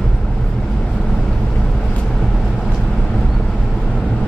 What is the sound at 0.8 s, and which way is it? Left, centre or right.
Vehicle, centre.